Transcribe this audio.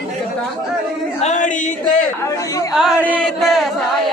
ᱟᱲᱤ ᱛᱮ, ᱟᱲᱤ ᱛᱮ᱾